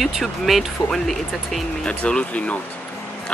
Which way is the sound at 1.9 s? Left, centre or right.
Centre.